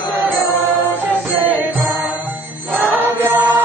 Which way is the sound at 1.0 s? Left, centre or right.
Right.